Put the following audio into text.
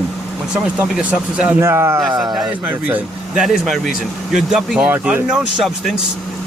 When someone's dumping a substance out, Nah, yes, that is my reason. That is my reason. You're dumping an unknown substance.